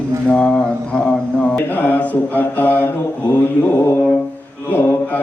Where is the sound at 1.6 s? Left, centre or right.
Left.